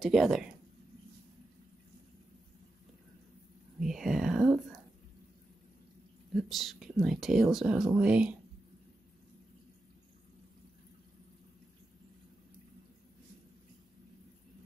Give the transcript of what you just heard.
Together. We have, oops, get my tails out of the way.